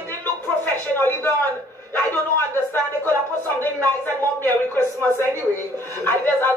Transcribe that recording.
It didn't look professionally done. I don't know, understand. They could have put something nice and more Merry Christmas anyway. I just